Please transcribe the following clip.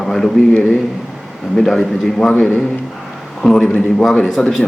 ဘာလုပ်ပေးခဲ့တယ်၊ မေတ္တာတွေ ဘယ်နှကြိမ်ပွားခဲ့တယ်၊ ဂုဏ်တော်တွေ ဘယ်နှကြိမ်ပွားခဲ့တယ် စသဖြင့်။